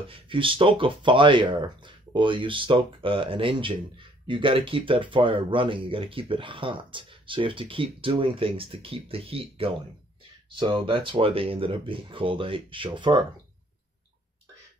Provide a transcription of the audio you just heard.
If you stoke a fire or you stoke an engine, you got to keep that fire running. You got to keep it hot. So you have to keep doing things to keep the heat going. So that's why they ended up being called a chauffeur.